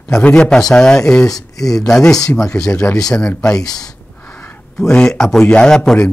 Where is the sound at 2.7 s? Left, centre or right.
Left.